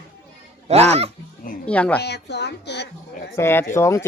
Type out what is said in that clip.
นั่น อิหยังล่ะ 827 827